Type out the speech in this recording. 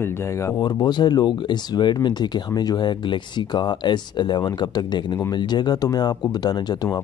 मिल जाएगा। और बहुत सारे लोग इस वेट में थे कि हमें जो है गैलेक्सी का S11 कब तक देखने को मिल जाएगा। तो मैं आपको बताना चाहता हूँ।